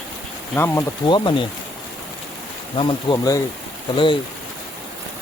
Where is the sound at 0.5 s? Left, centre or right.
Centre.